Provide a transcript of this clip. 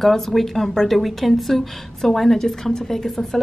Girls Week on birthday weekend too. So why not just come to Vegas and celebrate?